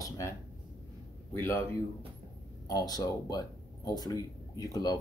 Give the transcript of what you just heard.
Man. We love you also, but hopefully you can love.